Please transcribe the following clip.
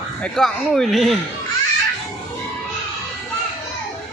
Hei kang nui ni.